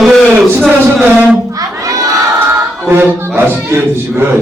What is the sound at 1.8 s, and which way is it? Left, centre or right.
Crowd, right.